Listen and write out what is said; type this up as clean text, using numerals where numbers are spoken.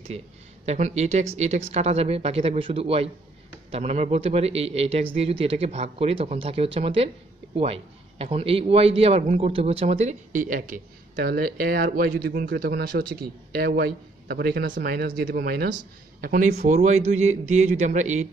দিয়ে। তো এখন 8x 8x কাটা যাবে, বাকি থাকবে শুধু ওয়াই। তার মানে আমরা বলতে পারি এই 8x দিয়ে যদি এটাকে ভাগ করি তখন থাকে হচ্ছে আমাদের ওয়াই। এখন এই ওয়াই দিয়ে আবার গুণ করতে হবে হচ্ছে আমাদের এই একে। তাহলে এ আর ওয়াই যদি গুণ করি তখন আসে হচ্ছে কি এ ওয়াই, তারপরে এখানে আছে মাইনাস দিয়ে দেবো মাইনাস। এখন এই 4y দিয়ে যদি আমরা 8